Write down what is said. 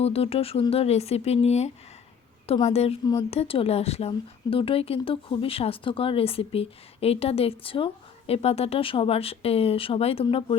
দুটো সুন্দর রেসিপি নিয়ে তোমাদের মধ্যে চলে আসলাম। দুটোই কিন্তু খুবই স্বাস্থ্যকর রেসিপি। এইটা দেখছো, এই পাতাটা সবাই তোমরা।